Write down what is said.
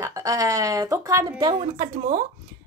دوكا نبداو نقدموا.